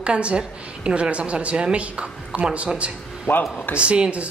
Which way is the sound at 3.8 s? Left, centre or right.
Centre.